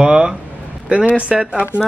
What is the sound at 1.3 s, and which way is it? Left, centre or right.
Speech, right.